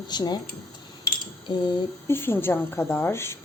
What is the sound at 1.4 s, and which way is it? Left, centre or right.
Speech, left.